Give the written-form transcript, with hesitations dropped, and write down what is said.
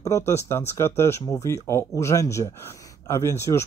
Protestancka też mówi o urzędzie. A więc już